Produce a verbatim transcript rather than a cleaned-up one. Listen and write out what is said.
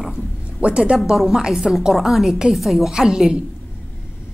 وتدبروا معي في القرآن كيف يحلل.